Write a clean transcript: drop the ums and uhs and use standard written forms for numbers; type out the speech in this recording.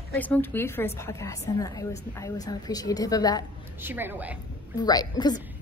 I smoked weed for his podcast and I was not appreciative of that. She ran away. Right, because